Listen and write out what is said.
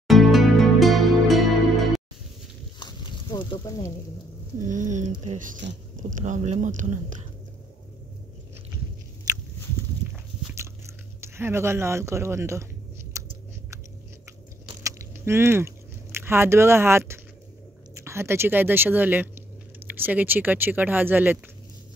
Photo पण नाही निघणार. तेच तर, खूप प्रॉब्लेम होतो नंतर. हे बघा लाल करवंद. हात बघा, हाताची काय दशा झाले, सगळे चिकट चिकट हात झालेत.